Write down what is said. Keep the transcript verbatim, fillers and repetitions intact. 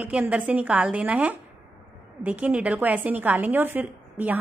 के अंदर से निकाल देना है। देखिए नीडल को ऐसे निकालेंगे और फिर यहाँ।